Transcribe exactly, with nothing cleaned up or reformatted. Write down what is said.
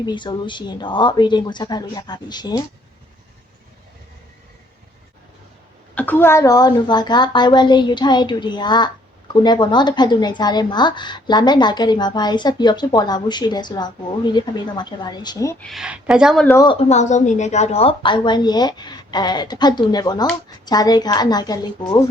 ပြီဆိုလို့ရှိရင်တော့ reading ကိုဆက်ဖတ်လို့ရပါပြီရှင်။အခုကတော့ Nova က pile one လေးယူထားတဲ့သူတွေကကိုနဲ့ပေါ့နော်တစ်ဖက်သူနဲ့ကြားထဲမှာလာမယ့်အနာဂတ်တွေမှာဘာတွေဆက်ပြီးတော့ဖြစ်ပေါ်လာဖို့ရှိလဲဆိုတာကို reading ဖတ်ပေးတော့မှာဖြစ်ပါတယ်ရှင်။ဒါကြောင့်မလို့ပထမဆုံးအနေနဲ့ကတော့ pile one ရဲ့အဲတစ်ဖက်သူနဲ့ပေါ့နော်ကြားထဲကအနာဂတ်လေးကို။